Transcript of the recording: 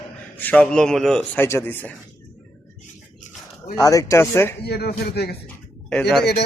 সব লোম হলো সাইজা দিছে। আরেকটা আছে। এটা। এই যে।